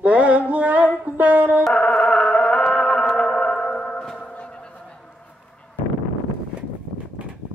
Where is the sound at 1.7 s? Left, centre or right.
Centre.